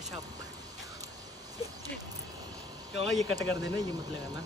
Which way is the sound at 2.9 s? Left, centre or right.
Left.